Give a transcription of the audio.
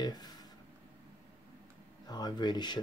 If oh, I really should.